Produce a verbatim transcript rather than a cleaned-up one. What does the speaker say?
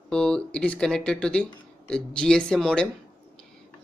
So it is connected to the G S M modem.